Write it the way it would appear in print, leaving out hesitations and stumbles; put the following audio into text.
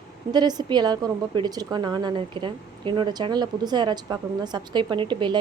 இந்த ரெசிபி எல்லாருக்கும் ரொம்ப பிடிச்சிருக்கோம் நான் நினைக்கிறேன். என்னோடய சேனலில் புதுசாக யாராச்சும் பார்க்கணுன்னா சப்ஸ்கிரைப் பண்ணிவிட்டு பெல்.